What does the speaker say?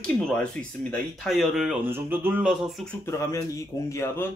느낌으로 알 수 있습니다. 이 타이어를 어느 정도 눌러서 쑥쑥 들어가면 이 공기압은